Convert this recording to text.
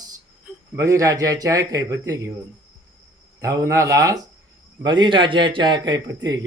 बळीराजाच्या कैफती घेऊन, धावून आलास बळीराजाच्या कैफती.